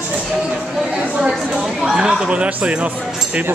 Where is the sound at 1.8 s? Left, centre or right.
Centre.